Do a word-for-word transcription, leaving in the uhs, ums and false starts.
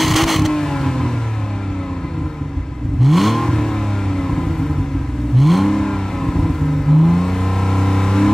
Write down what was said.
(no speech)